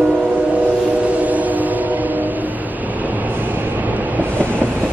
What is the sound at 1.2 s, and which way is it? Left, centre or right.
Train, right.